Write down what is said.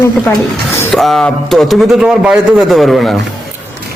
নিতে পারি। তো তুমি তো তোমার বাড়িতে যেতে পারবে না।